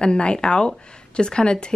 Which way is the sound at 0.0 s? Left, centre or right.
Left.